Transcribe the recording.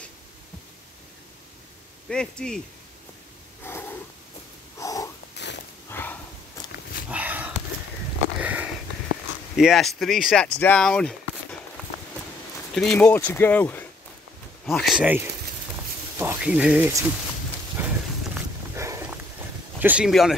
50. Yes, 3 sets down. 3 more to go. Like I say, fucking hurting. Just seen me on a